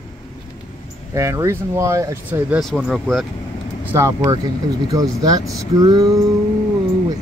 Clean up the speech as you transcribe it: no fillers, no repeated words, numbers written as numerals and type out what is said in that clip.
And reason why I should say this one real quick stopped working is because that screw,